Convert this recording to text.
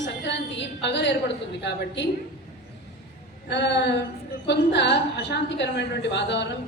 సంక్రాంతి పగలు ఏర్పడుతుంది కాబట్టి కొంత అశాంతికరమైనటువంటి వాతావరణం.